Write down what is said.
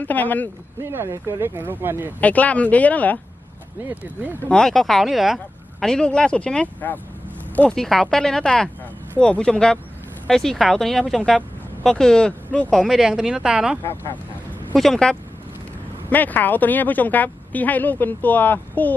ทำไมมัน นี่น่ะตัวเล็กนะลูกมันนี่ ไอ้กล้ามเยอะๆนั่นเหรอ นี่ติดนี่ อ๋อไอ้ขาวๆนี่เหรอ อันนี้ลูกล่าสุดใช่ไหม ครับ โอ้สีขาวแป๊ดเลยนะตา ครับ โอ้ผู้ชมครับไอ้สีขาวตัวนี้นะผู้ชมครับ ก็คือลูกของแม่แดงตัวนี้นะตาเนาะ ครับครับครับ ผู้ชมครับ แม่ขาวตัวนี้นะผู้ชมครับ ที่ให้ลูกเป็นตัวผู้